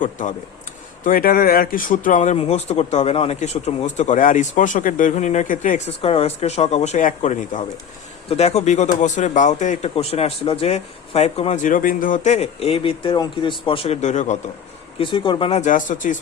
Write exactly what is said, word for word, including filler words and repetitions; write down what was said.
করতে হবে। তো এটার আর কি সূত্র আমাদের মুখস্থ করতে হবে না, অনেকে সূত্র মুখস্থ করে। আর স্পর্শকের দৈর্ঘ্য নির্ণয়ের ক্ষেত্রে x square Y square সহগ অবশ্যই এক করে নিতে হবে। তো দেখো, বিগত বছরে বাউতে একটা কোশ্চেন আসছিল যে ফাইভ কমা জিরো বিন্দু হতে এই বৃত্তের অঙ্কিত স্পর্শকের দৈর্ঘ্য কত। কিছুই করবে না, জাস্ট হচ্ছে।